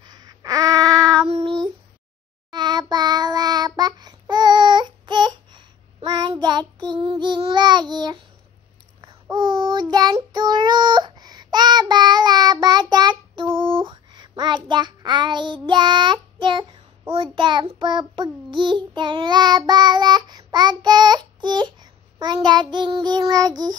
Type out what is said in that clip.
Amin. Laba-laba kecil manjat dinding lagi. Hujan turun, laba-laba jatuh. Matahari datang, hujan pergi dan laba-laba kecil manjat dinding lagi.